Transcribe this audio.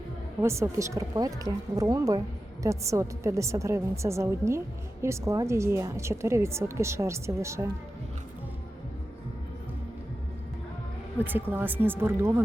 Високі шкарпетки в ромби 550 гривень це за одні, і в складі є 4% шерсті лише. Оці класні з бордовим.